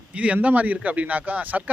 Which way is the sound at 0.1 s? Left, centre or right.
Right.